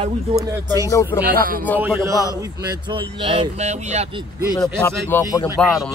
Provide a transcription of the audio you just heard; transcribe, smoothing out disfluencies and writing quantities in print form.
We doing that thing. You know, for the pop this motherfucking bottle. We man, Toya Love, man. We out this bitch. We finna pop this motherfucking bottle,